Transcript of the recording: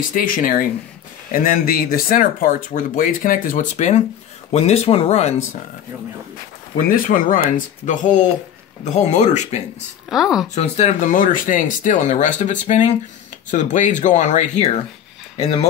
Stationary, and then the center parts where the blades connect is what spin. When this one runs, the whole motor spins. Oh. So instead of the motor staying still and the rest of it spinning, so the blades go on right here, and the